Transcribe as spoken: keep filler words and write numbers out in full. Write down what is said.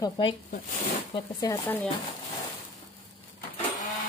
Baik buat kesehatan ya.